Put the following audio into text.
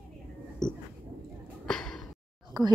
Ko.